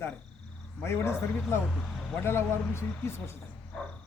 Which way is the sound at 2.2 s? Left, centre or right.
Left.